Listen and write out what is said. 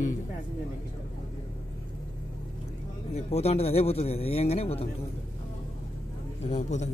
అది పోతా ఉంటుంది, అదే పోతుంది కదా, వేయంగానే పోతా ఉంటుంది, పోతుంది.